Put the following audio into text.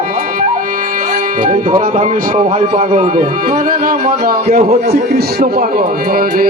এই ধরাধামে সবাই পাগল গো। কেউ হচ্ছে কৃষ্ণ পাগল।